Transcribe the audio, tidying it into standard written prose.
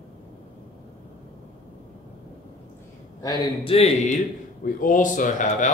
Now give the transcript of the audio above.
And indeed, we also have our